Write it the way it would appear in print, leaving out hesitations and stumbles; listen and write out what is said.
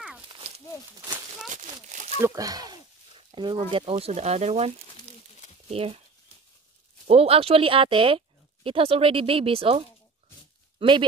Look. And we will get also the other one here. Oh, actually, ate, it has already babies, oh. Maybe.